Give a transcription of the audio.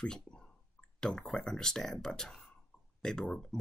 We don't quite understand, but maybe we're